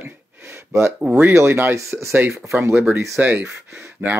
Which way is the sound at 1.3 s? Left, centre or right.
Right.